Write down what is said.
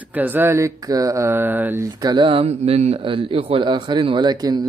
كذلك الكلام من الإخوة الآخرين، ولكن.